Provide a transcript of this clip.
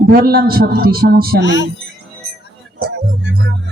ধরলাম সত্যি, সমস্যা নেই।